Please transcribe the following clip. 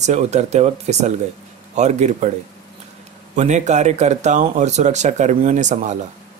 से उतरते वक्त फिसल गए और गिर पड़े। उन्हें कार्यकर्ताओं और सुरक्षाकर्मियों ने संभाला।